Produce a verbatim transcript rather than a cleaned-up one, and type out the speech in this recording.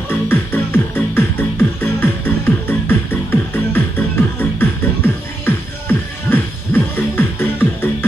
(no speech)